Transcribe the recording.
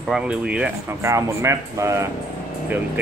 Các bác lưu ý đấy, nó cao 1 mét và đường kính.